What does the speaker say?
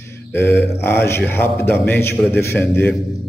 Age rapidamente para defender.